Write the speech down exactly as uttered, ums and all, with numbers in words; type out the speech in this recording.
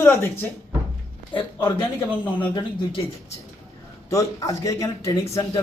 দেখছে, অর্গানিক এবং নন অর্গানিক দুইটাই দেখছে। তো আজকে এখানে ট্রেনিং সেন্টার।